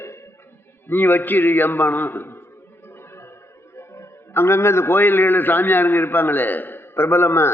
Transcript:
நீ வச்சிரு எம்பனம். அங்கங்க இந்த கோயில்களில் சாமியாருங்க இருப்பாங்களே பிரபலமா.